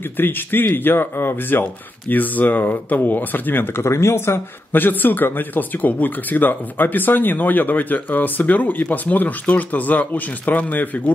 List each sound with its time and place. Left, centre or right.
0.2 s speech: left
4.7 s speech: left